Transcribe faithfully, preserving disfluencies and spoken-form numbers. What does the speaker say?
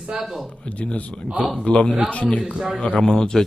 Один из главный ученик Рамануджа.